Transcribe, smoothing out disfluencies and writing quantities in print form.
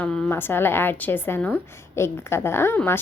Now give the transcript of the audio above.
Masala add చేశాను. Egg కదా.